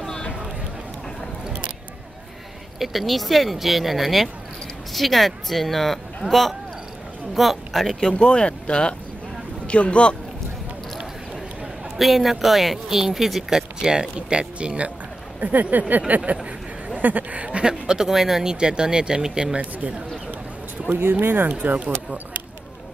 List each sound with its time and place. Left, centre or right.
2.8 s speech: centre
8.2 s speech: left
12.0 s speech: centre; by 14.8 s right
15.4 s speech: right
17.4 s speech: right
21.1 s speech: right
21.5 s speech: right